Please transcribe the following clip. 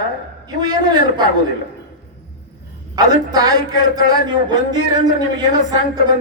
ಇವು ಏನೂ ನೆನಪಾಗೋದಿಲ್ಲ. ಅದಕ್ಕೆ ತಾಯಿ ಕೇಳ್ತಾಳ, ನೀವು ಬಂದೀರಿ ಅಂದ್ರೆ ನಿಮಗೇನೋ ಸಂಕಟ.